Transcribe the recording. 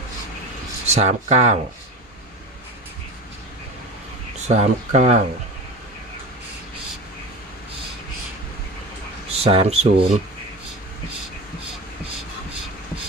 39 39 30